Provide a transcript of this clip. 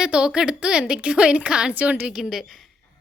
തോക്കെടുത്തു എന്തൊക്കെയോ എനിക്ക് കാണിച്ചുകൊണ്ടിരിക്കുന്നുണ്ട്.